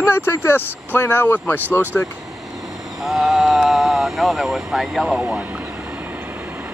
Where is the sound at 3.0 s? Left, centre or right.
Centre.